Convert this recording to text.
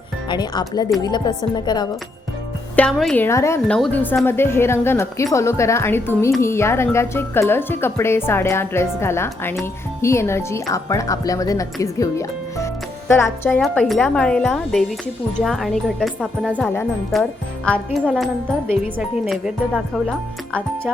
आणि आपल्या देवीला प्रसन्न करावं. त्यामुळे येणाऱ्या 9 दिवसामध्ये हे रंग नक्की फॉलो करा आणि तुम्हीही या रंगाचे कलरचे कपडे, साड्या, ड्रेस घाला आणि ही एनर्जी आपण आपल्यामध्ये नक्कीच घेऊया. तर आजच्या या पहिल्या माळेला देवीची पूजा आणि घटस्थापना झाल्यानंतर, आरती झाल्यानंतर देवीसाठी नैवेद्य दाखवला. आजच्या.